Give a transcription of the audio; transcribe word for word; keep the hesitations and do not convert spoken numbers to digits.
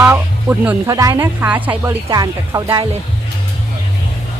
อุดหนุนเขาได้นะคะ ใช้บริการกับเขาได้เลย